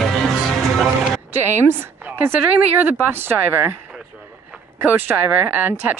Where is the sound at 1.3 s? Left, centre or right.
Right.